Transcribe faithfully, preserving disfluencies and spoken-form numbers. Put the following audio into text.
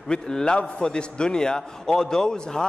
with love for this dunya, or those hearts.